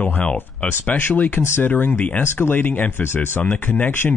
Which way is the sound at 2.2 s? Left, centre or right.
Left.